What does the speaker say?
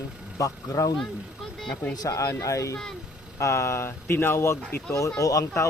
Background na kung saan ay tinawag ito o ang tawag.